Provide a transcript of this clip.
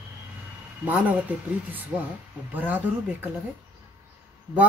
ಮಾನವತೆ ಪ್ರೀತಿಸುವ ಒಬ್ಬರಾದರೂ ಬೇಕಲ್ಲವೇ?